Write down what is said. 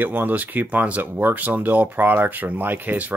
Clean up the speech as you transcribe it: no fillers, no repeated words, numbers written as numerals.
Get one of those coupons that works on Dell products, or in my case,